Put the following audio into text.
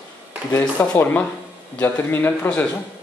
De esta forma ya termina el proceso.